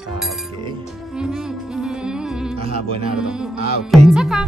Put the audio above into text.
Ah, ok. Ajá, buenardo. Ah, ok. Saca.